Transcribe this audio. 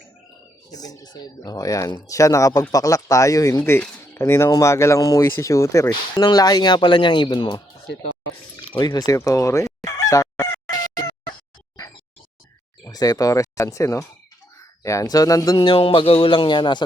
77. Oh, ayan. Siya nakapagpaklak, tayo hindi. Kaninang umaga lang umuwi si shooter eh. Anong lahi nga pala niyang ibon mo? Ito. Uy, Jose Torre. Sa Jose Torres Sanse, no? Ayan. So, nandun yung magulang niya, nasa